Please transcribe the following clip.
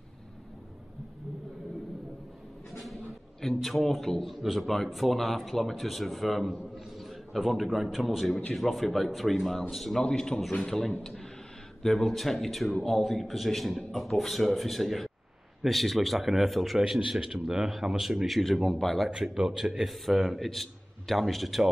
In total, there's about 4.5 kilometres of underground tunnels here, which is roughly about 3 miles, and all these tunnels are interlinked. They will take you to all the positioning above surface here. This looks like an air filtration system there. I'm assuming it's usually run by electric, but if it's damaged at all,